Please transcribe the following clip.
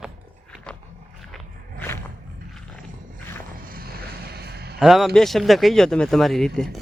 હવે આમાં બે શબ્દ કહી દો તમે તમારી રીતે.